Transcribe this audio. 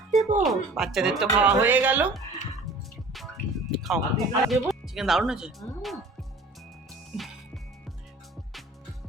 দেবো। বাচ্চাদের তো খাওয়া হয়ে গেল, খাও। চিকেন দারুণ আছে।